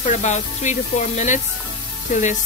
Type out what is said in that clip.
For about 3 to 4 minutes till they're